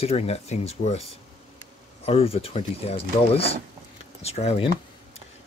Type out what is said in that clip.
Considering that thing's worth over $20,000 Australian,